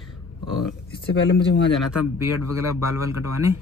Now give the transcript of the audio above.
और इससे पहले मुझे वहाँ जाना था बियर्ड वगैरह बाल वाल कटवाने।